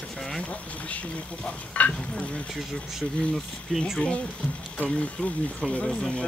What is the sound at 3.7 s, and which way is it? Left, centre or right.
Speech, centre.